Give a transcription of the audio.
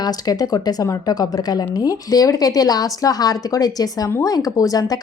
లాస్ట్కి అయితే కొట్టేసామన్నమాట కొబ్బరికాయలన్నీ. దేవుడికి అయితే లాస్ట్లో హారతి కూడా ఇచ్చేసాము. ఇంకా పూజ అంతా.